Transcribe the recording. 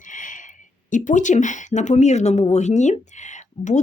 І потім на помірному вогні буду.